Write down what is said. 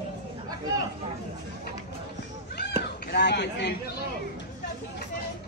Good eye, Kingston.